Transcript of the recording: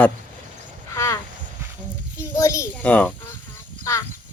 हात। हाँ। हिंगोली। हाँ।